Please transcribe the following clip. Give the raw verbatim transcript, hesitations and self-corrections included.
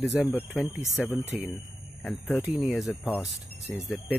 December twenty seventeen, and thirteen years have passed since the